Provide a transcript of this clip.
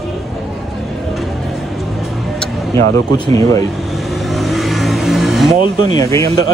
यहाँ तो कुछ नहीं है भाई, मॉल तो नहीं है कहीं अंदर।